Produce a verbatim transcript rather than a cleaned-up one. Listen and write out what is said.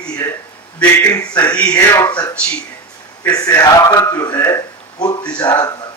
है, लेकिन सही है और सच्ची है कि सहाफ़त जो है वो तिजारत बन।